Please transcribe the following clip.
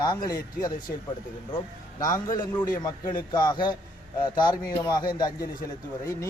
நாங்கள் ஏற்றி அதை செயல்படுத்துகின்றோம். நாங்கள் எங்களுடைய மக்களுக்காக தார்மீகமாக இந்த அஞ்சலி செலுத்துவதை.